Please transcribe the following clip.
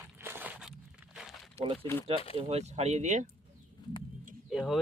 পলিথিনটা এভাবে ছাড়িয়ে দিয়ে এভাবে।